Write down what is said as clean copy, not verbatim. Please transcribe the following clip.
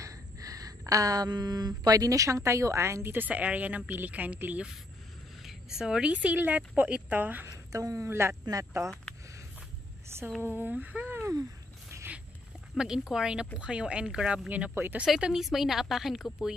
Pwede na siyang tayuan dito sa area ng Pelican Cliff. So, resale lot po ito. Itong lot na to. So, mag-inquire na po kayo and grab nyo na po ito. So, ito mismo, inaapakan ko po.